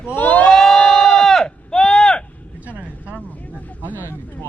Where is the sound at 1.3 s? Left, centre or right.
Centre.